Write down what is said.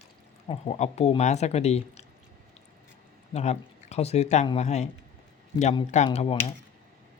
โอ้โห เอาปูม้าสักก็ดี นะครับ เขาซื้อกั้งมาให้ ยำกั้งครับบอกนะ